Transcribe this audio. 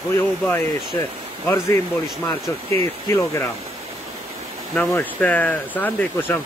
Folyóba, és arzénból is már csak 2 kilogramm. Na most szándékosan